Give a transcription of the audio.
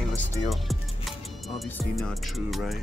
Stainless steel. Obviously not true, right?